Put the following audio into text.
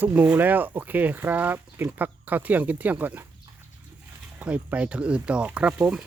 ทุกหมู่แล้ว โอเคครับ กินพักข้าวเที่ยงกินเที่ยงก่อน ค่อยไปทางอื่นต่อครับผม